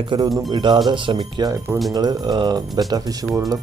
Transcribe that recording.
ഒന്നും ഇടാതെ ശ്രമിക്കുക. എപ്പോഴും നിങ്ങൾ ബെറ്റ ഫിഷ് പോലുള്ള.